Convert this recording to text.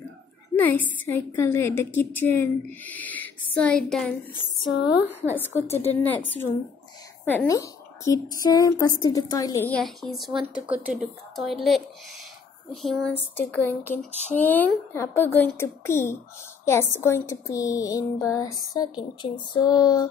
Nice, I colored the kitchen. So I done. So let's go to the next room. Let me kitchen, pass to the toilet. Yeah, he's want to go to the toilet. He wants to go in kitchen. Apa, going to pee? Yes, going to pee in bahasa kitchen. So.